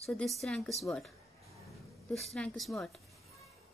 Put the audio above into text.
So this rank is what? This rank is what?